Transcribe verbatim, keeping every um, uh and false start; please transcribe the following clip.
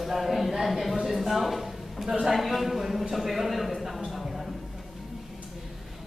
La realidad es que hemos estado dos años pues mucho peor de lo que estamos ahora, ¿no?